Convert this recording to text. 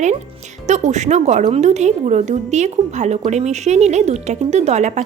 তো উষ্ণ গরম দুধে গুঁড়ো দুধ দিয়ে খুব ভালো করে মিশিয়ে নিলে দুধটা কিন্তু দলা।